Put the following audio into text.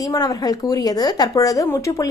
சீமான் அவர்கள் கூறியது தற்பொழுது முற்றுப்புள்ளி.